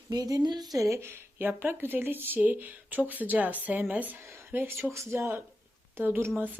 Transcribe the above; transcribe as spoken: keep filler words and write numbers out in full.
Bildiğiniz üzere yaprak güzeli çiçeği çok sıcağı sevmez ve çok sıcakta durmasını